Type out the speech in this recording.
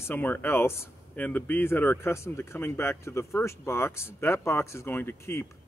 somewhere else. And the bees that are accustomed to coming back to the first box, that box is going to keep.